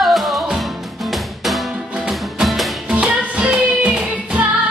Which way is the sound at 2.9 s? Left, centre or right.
Right.